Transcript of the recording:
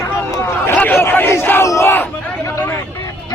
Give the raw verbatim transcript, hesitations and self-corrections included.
জাতীয় পার্টি।